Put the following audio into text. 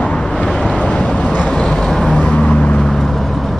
(no speech)